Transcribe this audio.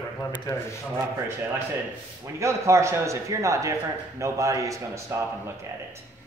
Let me tell you. Well, I appreciate it. Like I said, when you go to car shows, if you're not different, nobody is going to stop and look at it.